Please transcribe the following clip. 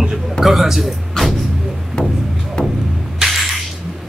哥看这个。